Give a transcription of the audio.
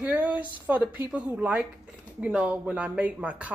Here's for the people who like, you know, when I make my